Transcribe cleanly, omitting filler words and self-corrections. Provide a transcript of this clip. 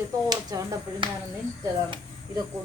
തോർച്ച കണ്ടപ്പോഴും ഞാനൊന്ന് എനിറ്റതാണ്. ഇതൊക്കെ.